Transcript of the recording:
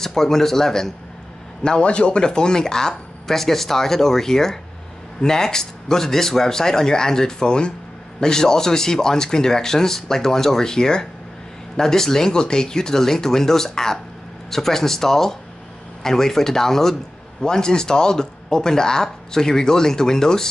Support Windows 11. Now once you open the PhoneLink app, press Get Started over here. Next, go to this website on your Android phone. Now you should also receive on-screen directions like the ones over here. Now this link will take you to the Link to Windows app. So press install and wait for it to download. Once installed, open the app. So here we go, Link to Windows.